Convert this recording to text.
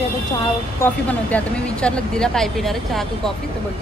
आता चहा कॉफी बनवते. आता मी विचारलं दिला काय पिणार आहे, चहा की कॉफी, तर बोलते.